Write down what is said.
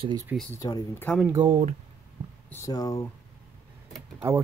Of these pieces don't even come in gold, so I worked.